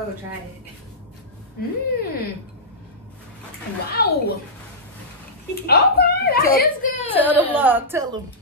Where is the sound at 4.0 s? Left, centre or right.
Left.